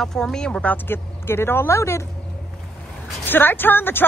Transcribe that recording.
For me, and we're about to get it all loaded. Should I turn the truck?